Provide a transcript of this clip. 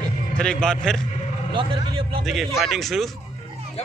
फिर एक बार फिर देखिए फाइटिंग शुरू।